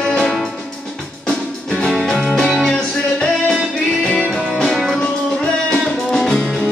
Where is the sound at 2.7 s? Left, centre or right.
Centre.